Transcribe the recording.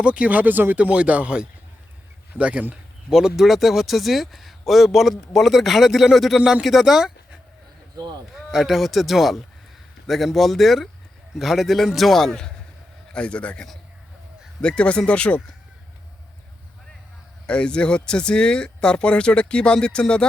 কিভাবে জমিতে মই দেওয়া হয়। দেখেন বলদ দুটাতে হচ্ছে যে ওই বলদের ঘাড়ে দিলেন, ওই দুটার নাম কি দাদা? এটা হচ্ছে জোয়াল। দেখেন বলদের ঘাড়ে দিলেন জোয়াল। এই যে দেখেন, দেখতে পাচ্ছেন দর্শক, এই যে হচ্ছে যে তারপরে হচ্ছে ওটা কি বান দিচ্ছেন দাদা?